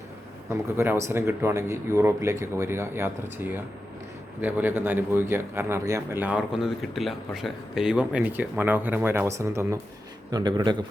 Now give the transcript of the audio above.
നമുക്കൊക്കെ ഒരു അവസരം കിട്ടുവാണെങ്കിൽ യൂറോപ്പിലേക്കൊക്കെ വരിക, യാത്ര ചെയ്യുക, ഇതേപോലെയൊക്കെ ഒന്ന് അനുഭവിക്കുക. കാരണം അറിയാം എല്ലാവർക്കൊന്നും ഇത് കിട്ടില്ല. പക്ഷേ ദൈവം എനിക്ക് മനോഹരമായൊരു അവസരം തന്നു. അതുകൊണ്ട് ഇവരുടെയൊക്കെ.